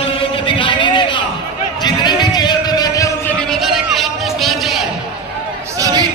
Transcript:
लोगों को दिखाई नहीं देगा। जितने भी चेयर पे बैठे हैं उनसे निवेदन है कि आप लोग बैठ जाए। सभी।